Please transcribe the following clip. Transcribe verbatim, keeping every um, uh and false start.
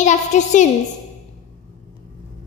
After sins.